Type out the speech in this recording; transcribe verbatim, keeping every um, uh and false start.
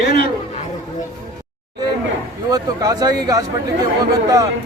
ಇವತ್ತು ಖಾಸಗಿ ಹಾಸ್ಪಿಟ್ಲಿಗೆ ಹೋಗುವಂಥ.